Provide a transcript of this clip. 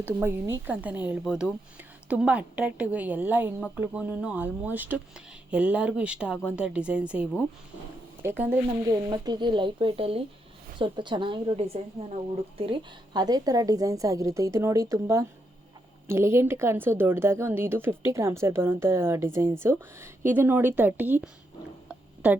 ತುಂಬ ಯುನೀಕ್ ಅಂತಲೇ ಹೇಳ್ಬೋದು. ತುಂಬ ಅಟ್ರಾಕ್ಟಿವ್, ಎಲ್ಲ ಹೆಣ್ಮಕ್ಳಿಗೂ ಆಲ್ಮೋಸ್ಟ್ ಎಲ್ಲರಿಗೂ ಇಷ್ಟ ಆಗುವಂಥ ಡಿಸೈನ್ಸ್ ಇವು. ಯಾಕಂದರೆ ನಮಗೆ ಹೆಣ್ಮಕ್ಳಿಗೆ ಲೈಟ್ ವೆಯ್ಟಲ್ಲಿ ಸ್ವಲ್ಪ ಚೆನ್ನಾಗಿರೋ ಡಿಸೈನ್ಸ್ನ ನಾವು ಹುಡುಕ್ತೀರಿ, ಅದೇ ಥರ ಡಿಸೈನ್ಸ್ ಆಗಿರುತ್ತೆ. ಇದು ನೋಡಿ, ತುಂಬ ಎಲಿಗೆಂಟ್ ಕಾಣಿಸೋ ದೊಡ್ಡದಾಗಿ ಒಂದು ಇದು 50 ಗ್ರಾಮ್ಸಲ್ಲಿ ಬರುವಂಥ ಡಿಸೈನ್ಸು. ಇದು ನೋಡಿ, 30.